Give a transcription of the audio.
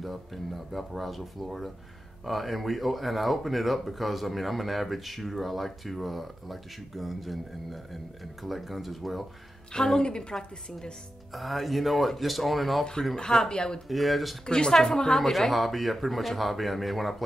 Up in Valparaiso, Florida. And I opened it up because, I mean, I'm an avid shooter. I like to shoot guns and collect guns as well. How long have you been practicing this? You know what? Just on and off, pretty much. Hobby, I would. Yeah, just pretty much You start from a hobby, right? A hobby. Yeah, pretty much a hobby. I mean, when I play.